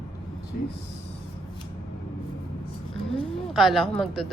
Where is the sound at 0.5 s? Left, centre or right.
Left.